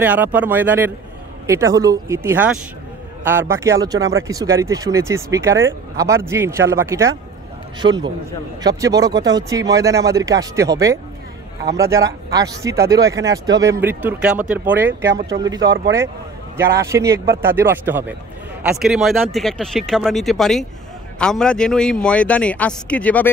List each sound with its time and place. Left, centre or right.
0.0 s a man's voice: centre